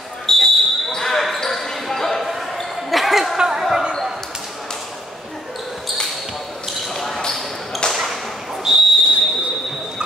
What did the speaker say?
Don't ever do that.